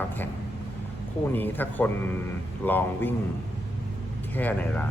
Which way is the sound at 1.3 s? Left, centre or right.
Centre.